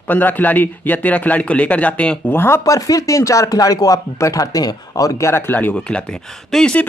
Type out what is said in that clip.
15 खिलाड़ी या 13 खिलाड़ी को लेकर जाते हैं, वहां पर फिर 3-4 खिलाड़ी को आप बैठाते हैं और 11 खिलाड़ियों को खिलाते हैं। तो इसी